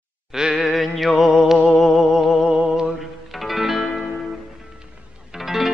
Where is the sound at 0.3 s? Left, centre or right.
Centre.